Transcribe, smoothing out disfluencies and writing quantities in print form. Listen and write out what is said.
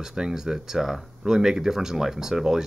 Things that really make a difference in life instead of all these